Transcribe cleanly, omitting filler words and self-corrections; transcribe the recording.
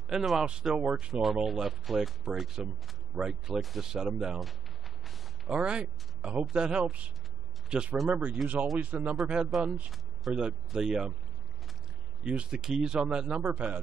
And the mouse still works normal. Left click breaks them, right click to set them down. All right, I hope that helps. Just remember, use always the number pad buttons, or use the keys on that number pad.